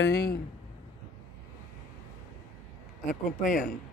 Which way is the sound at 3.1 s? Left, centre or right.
Left.